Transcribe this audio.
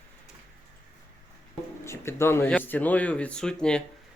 Чи під даною стіною відсутні.